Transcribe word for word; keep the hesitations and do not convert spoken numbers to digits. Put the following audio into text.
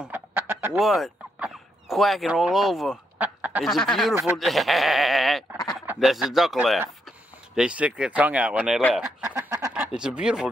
What? Quacking all over. It's a beautiful day. That's the duck laugh. They stick their tongue out when they laugh. It's a beautiful